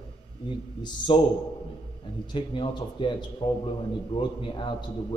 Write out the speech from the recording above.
He solved me and he took me out of that problem and he brought me out to the